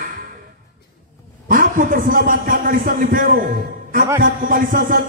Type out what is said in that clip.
Mampu terselamatkan dari sang libero. Angkat kembali Sasan.